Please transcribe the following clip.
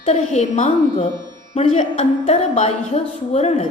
तर हेमांग म्हणजे अंतर्बाह्य सुवर्ण.